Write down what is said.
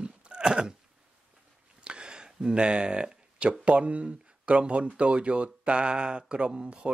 ណែជប៉ុន ក្រុមហ៊ុន Toyota ក្រុមហ៊ុន។